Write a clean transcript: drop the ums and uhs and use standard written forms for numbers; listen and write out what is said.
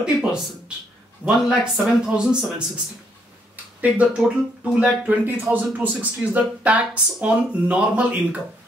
30%, 1,07,760. Take the total, 2,20,260 is the tax on normal income.